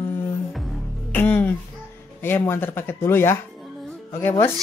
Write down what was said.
Ayah mau antar paket dulu ya. Oke, bos.